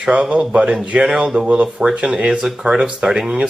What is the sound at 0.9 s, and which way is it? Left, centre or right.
Speech, centre.